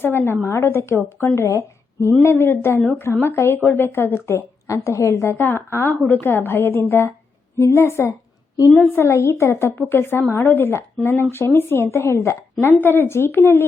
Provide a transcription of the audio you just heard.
ಕೆಲಸವನ್ನ ಮಾಡೋದಕ್ಕೆ ಒಪ್ಕೊಂಡ್ರೆ ನಿನ್ನ ವಿರುದ್ಧನೂ ಕ್ರಮ ಕೈಗೊಳ್ಳಬೇಕಾಗುತ್ತೆ ಅಂತ ಹೇಳಿದಾಗ ಆ ಹುಡುಗ ಭಯದಿಂದ, ಇಲ್ಲ ಸರ್, ಇನ್ನೊಂದ್ಸಲ ಈ ಥರ ತಪ್ಪು ಕೆಲಸ ಮಾಡೋದಿಲ್ಲ, ನನ್ನನ್ನು ಕ್ಷಮಿಸಿ ಅಂತ ಹೇಳ್ದ. ನಂತರ ಜೀಪಿನಲ್ಲಿ.